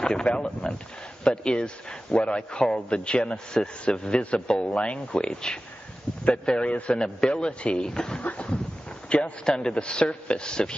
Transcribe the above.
Development, but is what I call the genesis of visible language. That there is an ability just under the surface of